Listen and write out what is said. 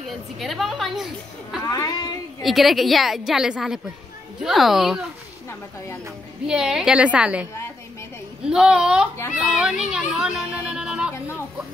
Si quieres vamos mañana. ¿Y crees que ya le sale, pues? Yo digo. No, todavía no. Bien. ¿Ya le sale? No, no, niña, no, no, no, no, no, no.